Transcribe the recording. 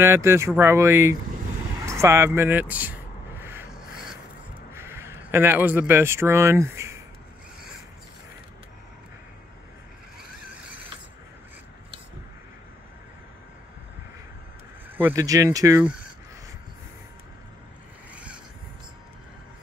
At this for probably 5 minutes, and that was the best run. With the Gen 2.